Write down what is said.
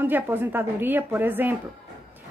De aposentadoria, por exemplo.